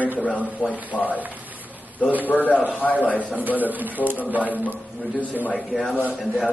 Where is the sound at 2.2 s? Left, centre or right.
Left.